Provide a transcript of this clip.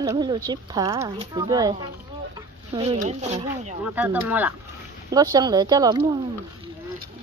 Là mới lùi chip phá, thì đuôi. Mới lùi phá. Có sân lửa cho nó mua.